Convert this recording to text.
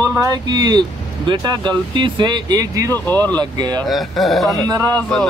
बोल रहा है कि बेटा गलती से एक जीरो और लग गया, 1500।